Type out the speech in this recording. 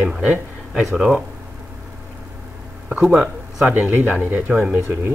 ပါတယ်။အဲ့ဆိုတော့ အခုမှစတင်လေ့လာနေတဲ့ကျွန်တော်ရဲ့မိတ်ဆွေတွေ။